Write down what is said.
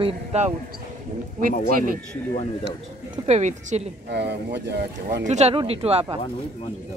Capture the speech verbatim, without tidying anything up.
Without. With chili. Ama one with chili, one without. Tupe with chili. Uh, moja yake one. Tutarudi tu hapa. One with, one without.